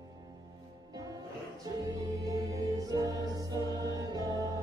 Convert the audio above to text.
Jesus, I love.